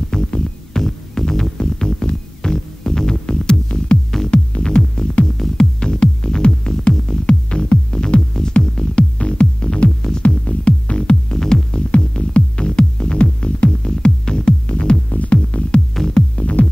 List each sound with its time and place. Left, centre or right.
0.1 s music: centre; by 15.7 s left
15.9 s music: centre